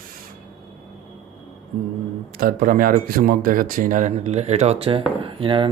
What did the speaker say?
তারপর আমি আরও কিছু মগ দেখাচ্ছি ইনার হ্যান্ডেল। এটা হচ্ছে ইনার।